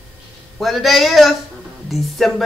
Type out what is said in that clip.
What the day is? December.